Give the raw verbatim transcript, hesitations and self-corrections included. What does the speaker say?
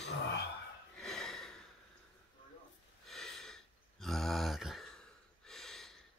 아,